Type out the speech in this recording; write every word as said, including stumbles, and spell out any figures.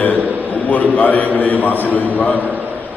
ஒவ்வொரு காரியங்களையும் ஆசீர்வதிப்பார்.